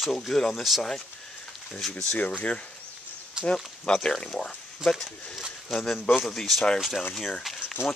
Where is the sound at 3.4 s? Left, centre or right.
Right.